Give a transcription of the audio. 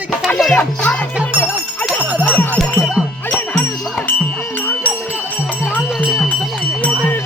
சம்மதம், சம்மதம், சம்மதம், சம்மதம்.